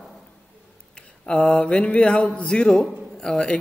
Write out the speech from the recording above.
When we have 0.